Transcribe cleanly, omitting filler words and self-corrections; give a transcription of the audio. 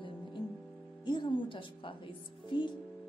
In ihrer Muttersprache ist viel.